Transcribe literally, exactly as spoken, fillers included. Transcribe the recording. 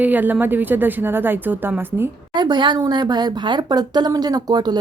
यल्लमा देवीच्या दर्शनाला जायचं होतं आमासनी. काय भयान ऊन आहे बाहेर, बाहेर पडतलं म्हणजे नको वाटलं.